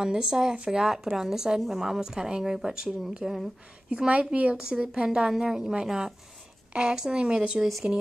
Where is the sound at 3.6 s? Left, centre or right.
Right.